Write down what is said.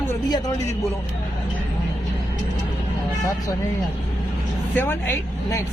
બીજા ત્રણ ડિજિટ બોલો. 789. 789.